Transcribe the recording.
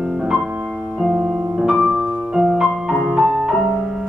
(no speech)